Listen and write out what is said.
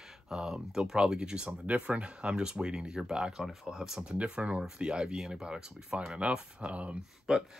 They'll probably get you something different. I'm just waiting to hear back on if I'll have something different or if the IV antibiotics will be fine enough. But